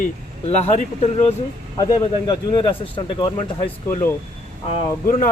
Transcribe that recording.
Lahari పుట్టినరోజు, అదేవిధంగా junior assistant government high school Gurunath.